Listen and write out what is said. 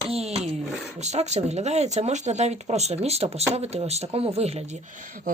І ось так це виглядає. Це можна навіть просто місто поставити ось в такому вигляді.